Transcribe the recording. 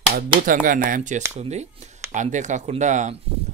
అద్భుతంగా నయం చేస్తుంది. అంతేకాకుండా.